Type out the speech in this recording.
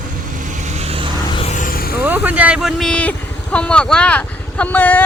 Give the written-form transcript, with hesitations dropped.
โอ้คุณยายบุญมีคงบอกว่าทำไม